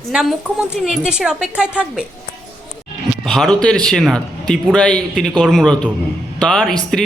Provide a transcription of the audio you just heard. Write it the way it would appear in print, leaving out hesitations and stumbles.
না মুখ্যমন্ত্রীর নির্দেশের অপেক্ষায় থাকবে? ভারতের সেনা ত্রিপুরায় তিনি কর্মরত, তার স্ত্রী।